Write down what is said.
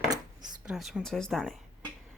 Sprawdźmy, co jest dalej.